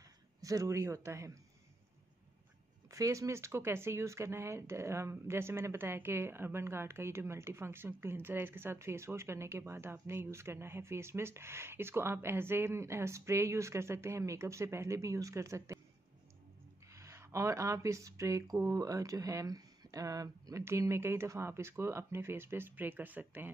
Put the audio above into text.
ज़रूरी होता है। फेस मिस्ट को कैसे यूज़ करना है, जैसे मैंने बताया कि अर्बन गार्ड का ये जो multi function cleanser है, इसके साथ फेस वॉश करने के बाद आपने यूज़ करना है फेस मिस्ट। इसको आप as a spray use कर सकते हैं, मेकअप से पहले भी यूज़ कर सकते हैं और आप इस स्प्रे को जो है दिन में कई दफ़ा आप इसको अपने फेस पे स्प्रे कर सकते हैं।